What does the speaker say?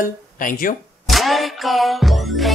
Thank you. Let it go.